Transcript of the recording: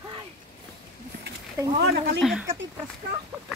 Oh, nakalingat ka ti presko.